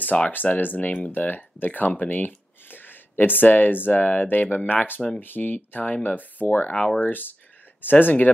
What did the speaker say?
Socks, that is the name of the company. It says they have a maximum heat time of 4 hours. It says and get